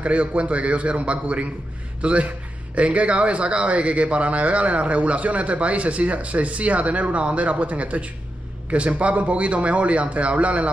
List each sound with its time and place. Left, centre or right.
0.0 s speech: right